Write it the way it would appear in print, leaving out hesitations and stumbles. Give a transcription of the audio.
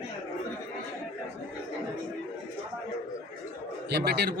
ఏం పెట్టారు?